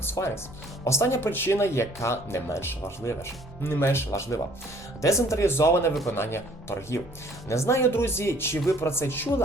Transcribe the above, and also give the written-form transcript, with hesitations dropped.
Finance. Остання причина, яка не менш важлива: децентралізоване виконання торгів. Не знаю, друзі, чи ви про це чули.